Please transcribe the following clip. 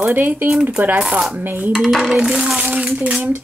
Holiday themed, but I thought maybe they'd be Halloween themed.